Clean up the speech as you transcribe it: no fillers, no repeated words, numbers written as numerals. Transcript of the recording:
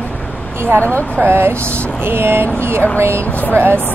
He had a little crush, and he arranged for us.